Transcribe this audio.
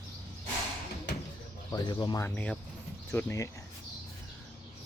ก็จะประมาณนี้ครับ ชุดนี้